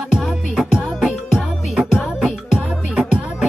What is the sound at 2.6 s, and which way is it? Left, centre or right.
Music, centre.